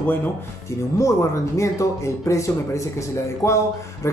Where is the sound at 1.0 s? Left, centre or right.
Left.